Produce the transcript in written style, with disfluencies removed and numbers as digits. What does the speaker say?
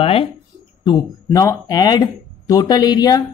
By 2. Now add total area.